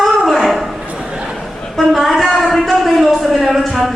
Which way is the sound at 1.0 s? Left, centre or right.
Right.